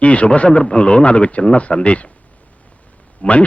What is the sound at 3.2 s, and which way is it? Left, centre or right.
Speech, left.